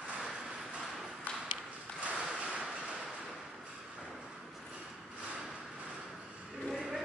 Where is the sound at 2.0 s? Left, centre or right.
Right.